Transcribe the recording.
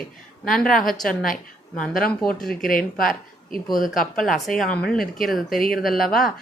நன்றாகச் சொன்னாய். மந்திரம் போட்டிருக்கிறேன் பார். இப்போது கப்பல் அசையாமல் நிற்கிறது, தெரிகிறதல்லவா?